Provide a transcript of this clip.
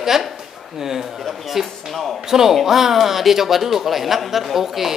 Kan? Nah, Kita punya sip. Snow. Snow. Ah, dia coba dulu kalau enak ntar oke.